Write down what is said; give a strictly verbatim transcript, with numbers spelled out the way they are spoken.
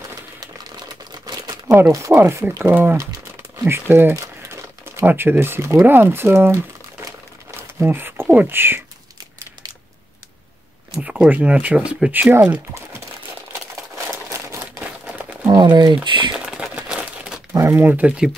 Are o farfecă, niște ace de siguranță, un scoci, un scoci din acela special. Are aici mai multe tipuri.